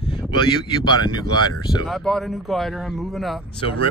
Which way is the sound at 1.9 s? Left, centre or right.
Centre.